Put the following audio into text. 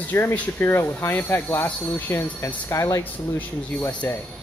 Jeremy Shapiro with High Impact Glass Solutions and Skylite Solutions USA.